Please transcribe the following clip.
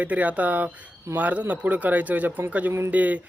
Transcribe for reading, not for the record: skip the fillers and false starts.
काहीतरी आता महाराजांना पुढं करायचं. ज्या पंकजा मुंडे.